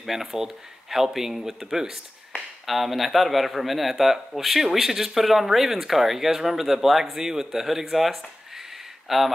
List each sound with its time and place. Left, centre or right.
0.0 s speech: centre